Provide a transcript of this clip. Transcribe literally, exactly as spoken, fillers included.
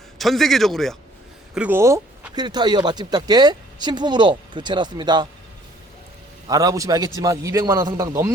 전 세계적으로요. 그리고 휠 타이어 맛집답게 신품으로 교체해놨습니다. 알아보시면 알겠지만 이백만 원 상당 넘는.